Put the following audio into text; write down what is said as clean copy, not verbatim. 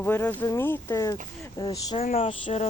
Ви розумієте, ще наші.